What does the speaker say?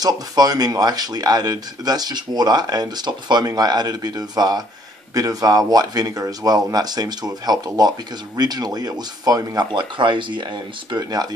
Stop the foaming, I actually added, that's just water, and to stop the foaming I added a bit of white vinegar as well, and that seems to have helped a lot because originally it was foaming up like crazy and spurting out the